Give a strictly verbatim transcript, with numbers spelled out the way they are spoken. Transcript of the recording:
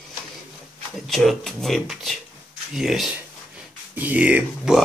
Чё-то выпить есть. Еба.